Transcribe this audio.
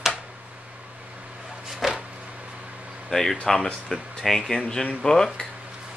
Is that your Thomas the Tank Engine book?